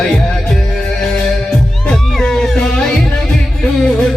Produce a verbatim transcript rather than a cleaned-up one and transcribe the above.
ಯಾಕ? ತಂದೆ ತಾಯಿನ ಬಿಟ್ಟು.